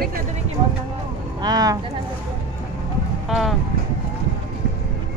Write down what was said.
Ah. Ah.